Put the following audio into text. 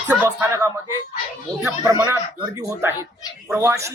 बसस्थानकामध्ये मोठ्या प्रमाणात गर्दी होत आहे. प्रवासी.